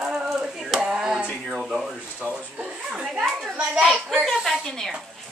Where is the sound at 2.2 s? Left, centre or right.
Right.